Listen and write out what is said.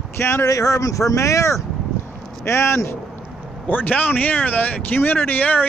Candidate Herben for mayor. And we're down here, the community area.